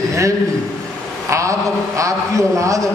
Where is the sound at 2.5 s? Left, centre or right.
Right.